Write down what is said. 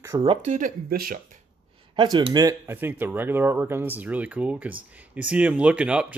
Corrupted Bishop. I have to admit, I think the regular artwork on this is really cool because you see him looking up.